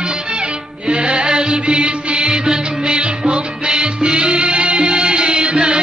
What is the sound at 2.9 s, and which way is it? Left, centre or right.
Music, right.